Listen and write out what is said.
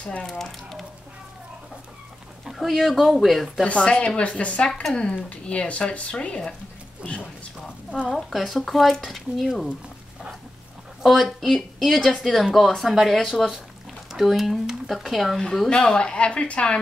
Sarah. Who you go with? The first? It was the second year, so it's 3 years. Sure, it's more. Oh, okay. So quite new. Or you just didn't go. Somebody else was doing the Cairn booth? No, every time.